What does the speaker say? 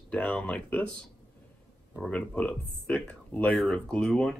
Down like this. And we're going to put a thick layer of glue on.